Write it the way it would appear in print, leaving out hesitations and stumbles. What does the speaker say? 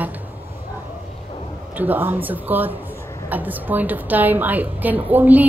To the arms of God. At this point of time, I can only